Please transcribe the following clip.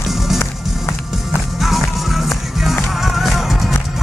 I wanna take you higher.